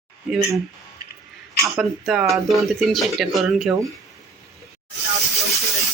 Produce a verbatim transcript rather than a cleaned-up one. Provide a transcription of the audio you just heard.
हे बघा, आपण त- दोन ते तीन शिट्ट्या करून घेऊ.